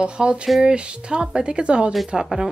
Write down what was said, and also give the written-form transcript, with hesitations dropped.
Halterish top. I think it's a halter top. I don't